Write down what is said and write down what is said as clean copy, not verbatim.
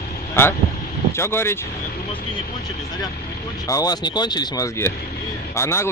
А? Что говорить? Мозги не кончились, зарядка не кончилась. А у вас не кончились мозги? А нагло.